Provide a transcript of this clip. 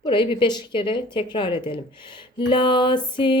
Burayı bir 5 kere tekrar edelim. La, si,